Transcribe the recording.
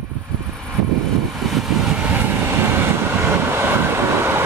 (no speech)